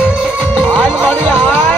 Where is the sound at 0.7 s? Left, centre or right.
Left.